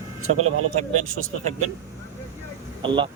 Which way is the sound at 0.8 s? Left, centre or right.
Right.